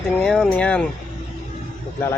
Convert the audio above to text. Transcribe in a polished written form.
Ngayon, yan. Maglalagay.